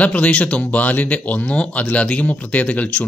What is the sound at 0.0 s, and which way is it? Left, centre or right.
Speech, left.